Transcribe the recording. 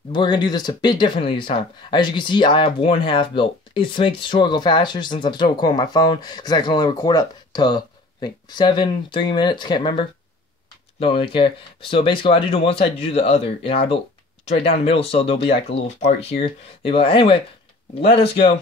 We're going to do this a bit differently this time. As you can see, I have one half built. It's to make the tutorial go faster since I'm still recording my phone, because I can only record up to, I think, 7, 3 minutes, can't remember. Don't really care. So basically, I do the one side, you do the other, and I built straight down the middle, so there'll be like a little part here. But anyway, let us go.